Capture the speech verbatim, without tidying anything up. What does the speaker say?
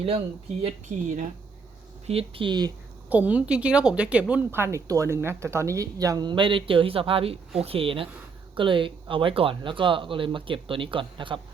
เรื่อง พี เอส พี นะ พี เอส พี ผมจริงๆแล้วผมจะเก็บรุ่นพันอีกตัวหนึ่งนะ แต่ตอนนี้ยังไม่ได้เจอที่สภาพที่โอเคนะ ก็เลยเอาไว้ก่อน แล้วก็ก็เลยมาเก็บตัวนี้ก่อนนะครับ